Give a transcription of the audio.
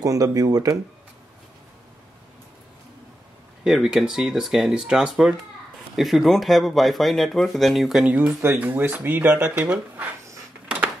On the view button. Here we can see the scan is transferred. If you don't have a Wi-Fi network, then you can use the USB data cable.